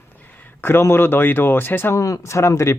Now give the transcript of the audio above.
그러므로 너희도 세상 사람들이